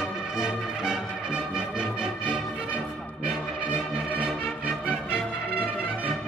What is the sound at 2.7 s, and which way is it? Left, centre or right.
Music, left.